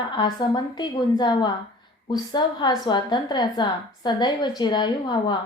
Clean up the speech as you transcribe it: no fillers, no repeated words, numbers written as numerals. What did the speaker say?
आसमंती गुंजावा, उत्सव हा स्वातंत्र्याचा सदैव चिरायू व्हावा.